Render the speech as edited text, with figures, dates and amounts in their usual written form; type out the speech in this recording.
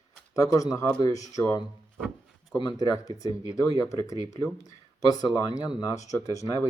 Також нагадую, що в коментарях під цим відео я прикріплю посилання на щотижневий.